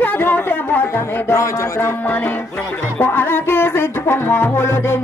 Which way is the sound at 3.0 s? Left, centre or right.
Left.